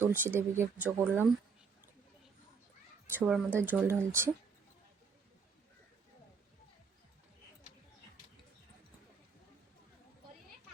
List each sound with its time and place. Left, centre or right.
0.0 s speech: centre
3.2 s speech: centre
3.7 s speech: centre